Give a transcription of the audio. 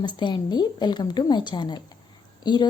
నమస్తే అండి, welcome to my channel. ఈరోజు